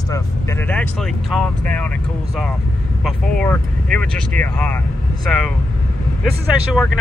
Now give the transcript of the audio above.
Stuff that it actually calms down and cools off. Before, it would just get hot. So this is actually working